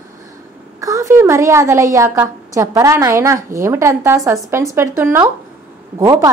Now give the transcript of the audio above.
Coffee మర్యాదలయ్యాక చెప్పరా నాయనా, ఏమిటంతా suspense పెడుతున్నావు? గోపాల్.